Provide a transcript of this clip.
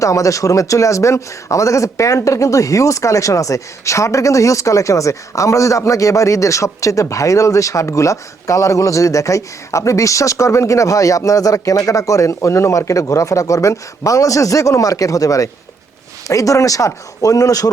আমাদের শোরুমে চলে আসবেন। আমাদের কাছে প্যান্টের কিন্তু হিউজ কালেকশন আছে, শার্টের কিন্তু হিউজ কালেকশন আছে। আমরা যদি আপনাকে এবার ঈদের সবচেয়ে ভাইরাল যে শার্টগুলা, কালারগুলো যদি দেখাই, আপনি বিশ্বাস করবেন কিনা ভাই, আপনারা যারা কেনাকাটা করেন, অন্যান্য মার্কেটে ঘোরাফেরা করবেন, বাংলাদেশের যে কোনো মার্কেট হতে পারে, এই ধরনের শার্ট অন্যান্য।